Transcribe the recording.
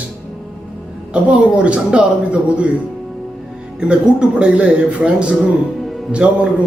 அப்போ அவங்க ஒரு சண்டை ஆரம்பித்த போது இந்த கூட்டுப்படையிலே பிரான்ஸுக்கும் ஜெர்மனுக்கும்.